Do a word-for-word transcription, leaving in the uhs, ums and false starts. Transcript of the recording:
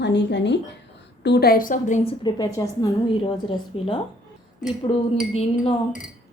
Honey కానీ two types of drinks prepare చేస్తున్నాను ఈరోజు రెసిపీలో. ఇప్పుడు దీనిలో.